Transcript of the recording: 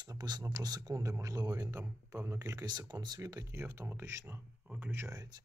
Написано про секунди, можливо, він там певну кількість секунд світить і автоматично виключається.